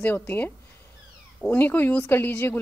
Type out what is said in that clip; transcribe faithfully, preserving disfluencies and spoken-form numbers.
होती हैं, उन्हीं को यूज़ कर लीजिए।